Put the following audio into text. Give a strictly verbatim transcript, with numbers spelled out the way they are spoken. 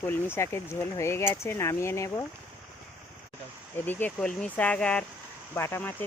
কলমি শাকের ঝোল হয়ে গেছে, নামিয়ে নেব। এদিকে কলমি শাক আর বাটা মাছের।